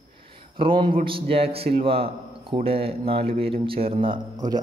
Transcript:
Ron Woods, Jack Silva കൂടെ നാലുപേരും ചേർന്ന ഒരു